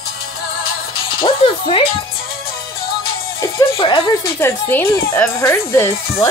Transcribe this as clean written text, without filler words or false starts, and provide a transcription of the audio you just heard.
What the frick? It's been forever since I've heard this. What?